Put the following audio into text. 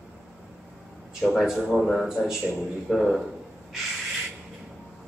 球拍之后呢，再选一个。